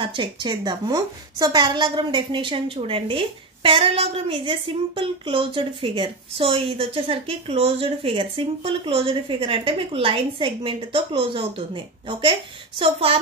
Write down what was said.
Check చేద్దాము. So parallelogram definition చూడండి. Parallelogram is a simple closed figure. So ఇది వచ్చేసరికి closed figure. Simple closed figure అంటే మీకు లైన్ సెగ్మెంట్తో క్లోజ్ అవుతుంది. Okay, so form.